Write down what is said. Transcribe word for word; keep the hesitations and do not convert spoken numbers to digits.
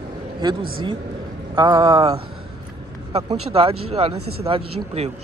Reduzir a, a quantidade, a necessidade de empregos.